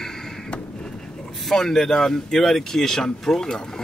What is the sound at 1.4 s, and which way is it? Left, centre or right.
Speech, centre.